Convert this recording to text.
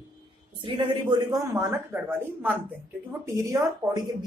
तो श्रीनगरी बोली को हम मानक गढ़वाली मानते हैं क्योंकि वो टिहरी और पौड़ी के